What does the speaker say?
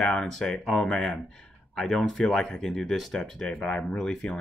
Down and say, oh man, I don't feel like I can do this step today, but I'm really feeling